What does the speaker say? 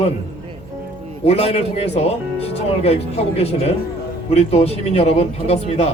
온라인을 통해서 시청을 하고 계시는 우리 또 시민 여러분 반갑습니다.